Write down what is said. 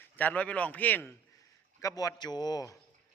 จารย์ลอยไปร้องเพลง กับบอสโจ